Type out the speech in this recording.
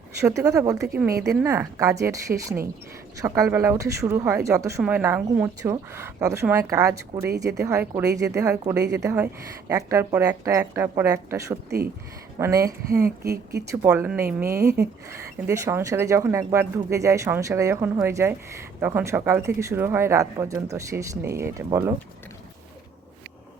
সত্যি কথা বলতে কি, মেয়েদের না কাজের শেষ নেই। সকালবেলা উঠে শুরু হয়, যত সময় না ঘুমোচ্ছ তত সময় কাজ করেই যেতে হয়, করেই যেতে হয়, করেই যেতে হয়, একটার পর একটা, একটার পর একটা। সত্যি মানে কি কিচ্ছু বলার নেই। মেয়েদের সংসারে যখন একবার ঢুকে যায়, সংসারে যখন হয়ে যায়, তখন সকাল থেকে শুরু হয়, রাত পর্যন্ত শেষ নেই, এটা বলো।